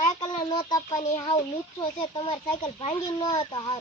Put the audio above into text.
Cycle ન તપવાની, હાવ લુચ્ચો છે. તમારી સાયકલ ભાંગી ન હોય તો હારું.